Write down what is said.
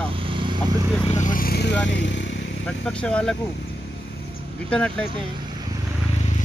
అభివృద్ధి చేస్తున్నటువంటి తీరు కానీ ప్రతిపక్ష వాళ్లకు గిట్టనట్లయితే.